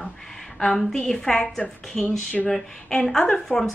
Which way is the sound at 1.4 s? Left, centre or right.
Left.